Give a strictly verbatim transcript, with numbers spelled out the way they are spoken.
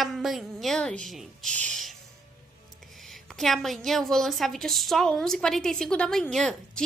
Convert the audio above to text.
Amanhã, gente. Porque amanhã eu vou lançar vídeo só onze e quarenta e cinco da manhã.